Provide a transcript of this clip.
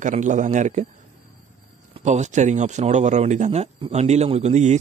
கரண்ட்டில் தாங்க இருக்குது. பவர் ஸ்டேரிங் ஆப்ஷனோட வர வண்டி தாங்க. வண்டியில் உங்களுக்கு வந்து